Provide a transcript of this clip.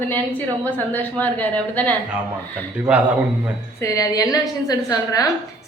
நினச்சி ரொம்ப சந்தோஷமா இருக்காரு, அப்படிதானே? ஆமாம், கண்டிப்பாக அதான் உண்மை. சரி, அது என்ன விஷயம்னு சொல்லிட்டு சொல்கிறேன்.